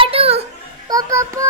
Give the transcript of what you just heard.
Papa.